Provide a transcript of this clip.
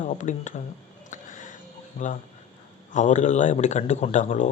அப்படின்றாங்க. ஓகேங்களா? அவர்கள்லாம் எப்படி கண்டு கொண்டாங்களோ.